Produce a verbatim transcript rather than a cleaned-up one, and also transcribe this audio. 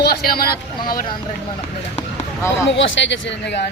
Kumukuha sila manok, mga one hundred manok nila. Kumukuha sila dyan sila nag